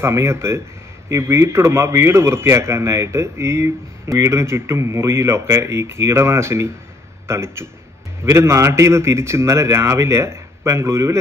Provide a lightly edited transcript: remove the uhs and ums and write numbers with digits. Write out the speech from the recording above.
സമയത്ത് ഈ വീട്ടുടമ വീട് വൃത്തിയാക്കാനായിട്ട് ഈ വീടിന് ചുറ്റും മുറിയിലൊക്കെ ഈ കീടനാശിനി തളിച്ചു. ഇവർ നാട്ടിൽ നിന്ന് തിരിച്ച് ഇന്നലെ രാവിലെ ബാംഗ്ലൂരുവിൽ.